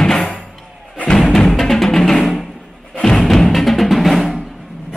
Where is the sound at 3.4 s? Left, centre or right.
Centre.